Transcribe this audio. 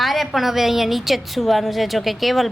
મારે પણ હવે અહીંયા નીચે જ સુવાનું છે, જો કે કેવલ.